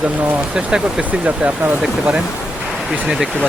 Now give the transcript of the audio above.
জন্য চেষ্টা করতেছি যাতে আপনারা দেখতে পারেন। পিছনে দেখতে পাচ্ছেন।